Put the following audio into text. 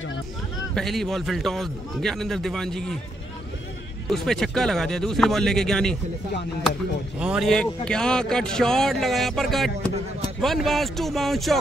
पहली ball full toss Gyanendra दीवान जी की, उस पर छक्का लगा दिया। दूसरी बॉल लेके ज्ञानी, और ये क्या कट शॉट लगाया, पर cut 1 bounce 2 bounce.